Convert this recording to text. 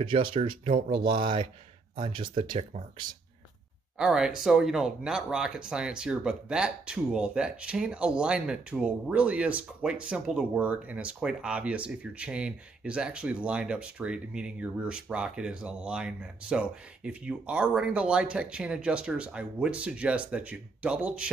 Adjusters don't rely on just the tick marks. All right, so, you know, not rocket science here, but that tool, that chain alignment tool, really is quite simple to work, and it's quite obvious if your chain is actually lined up straight, meaning your rear sprocket is in alignment. So if you are running the Lightech chain adjusters, I would suggest that you double check.